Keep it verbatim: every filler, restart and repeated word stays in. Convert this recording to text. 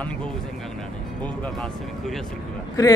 고흐 생각나네. 고흐가 봤으면 그렸을 것 같아. 그래.